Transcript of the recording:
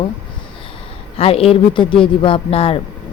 আর এর ভিতর দিয়ে দিব আপনার।